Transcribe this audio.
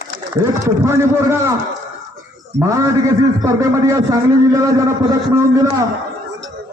एक तुफानी पोरगा महाराष्ट्र केसरी स्पर्धेमध्ये या सांगली जिल्ह्याला ज्यांना पदक मिळवून दिला.